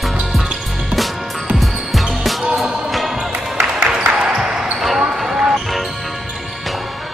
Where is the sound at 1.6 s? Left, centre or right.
Centre.